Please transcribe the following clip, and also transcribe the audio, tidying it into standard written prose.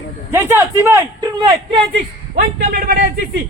Jai Sahab, Seaman, 5 3 6 1 Tamil Nadu CC.